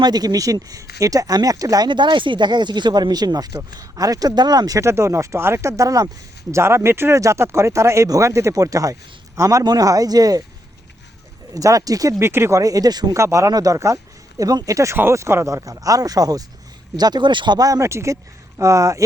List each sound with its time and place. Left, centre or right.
0.0 s speech: right
1.9 s speech: right
4.8 s speech: right
6.5 s speech: right
11.5 s speech: right
12.2 s speech: right
13.1 s speech: right
17.0 s speech: right
17.6 s speech: right